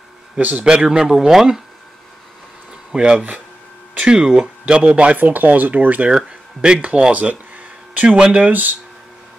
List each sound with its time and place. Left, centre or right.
0.4 s speech: right
0.7 s speech: centre
2.9 s speech: centre; by 6.0 s right
6.0 s speech: centre
7.0 s a sound: right
8.2 s speech: right